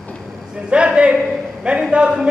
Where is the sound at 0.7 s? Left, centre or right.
Centre.